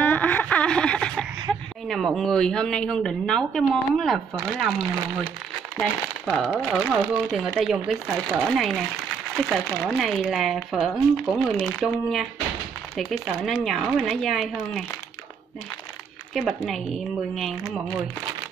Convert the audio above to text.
Đây nè mọi người, hôm nay Hương định nấu cái món là phở lòng nè mọi người. Đây, phở ở ngoài Hương thì người ta dùng cái sợi phở này nè. Cái sợi phở này là phở của người miền Trung nha. Thì cái sợi nó nhỏ và nó dai hơn nè. Đây, cái bịch này 10.000 thôi mọi người.